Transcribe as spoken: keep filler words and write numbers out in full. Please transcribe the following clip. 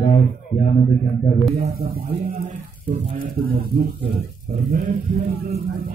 यामध्ये त्यांचा वेगळा पाया आहे, तो पाया तू मजबूत कर परमेश्वर. जर.